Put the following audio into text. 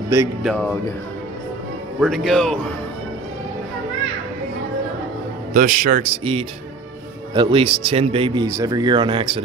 Big dog. Where'd it go? Those sharks eat at least 10 babies every year on accident.